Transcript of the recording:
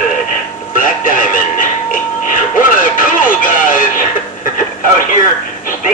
Black Diamond. One of the cool guys out here.